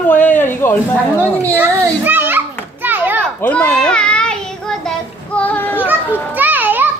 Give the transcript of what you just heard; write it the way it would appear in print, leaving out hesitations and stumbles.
뭐예요? 이거 얼마예요? 장로님이야. 비싸요? 비싸요. 얼마예요? 이거 내 거. 이거 비싸예요?